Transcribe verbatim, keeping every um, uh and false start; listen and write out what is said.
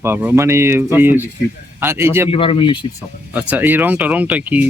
বাবা, মানে এই- আর এই যে বারো মিলি শিট সব। আচ্ছা, এই রংটা রংটা কি?